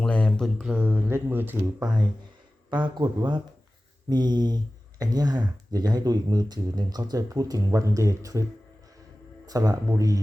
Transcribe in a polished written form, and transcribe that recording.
แรมเพลินๆเล่นมือถือไป ปรากฏว่า มีอันเนี้ยค่ะเดี๋ยวจะให้ดูอีกมือถือหนึ่งเขาจะพูดถึง one day trip สระบุรี